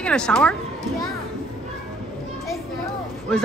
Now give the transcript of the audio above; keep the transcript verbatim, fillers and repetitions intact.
Taking a shower? Yeah. It's no. Was